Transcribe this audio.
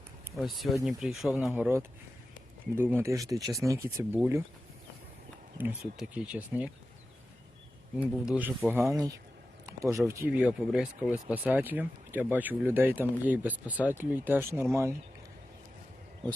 Ось сьогодні прийшов на город, буду мотижити часник і цибулю. Ось тут такий часник. Він був дуже поганий. Пожовтів, його побризкали спасателем. Хоча бачу, в людей там є і без спасателю, і теж нормально. Ось.